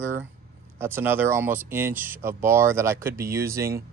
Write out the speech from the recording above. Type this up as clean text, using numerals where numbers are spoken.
That's another almost inch of bar that I could be using.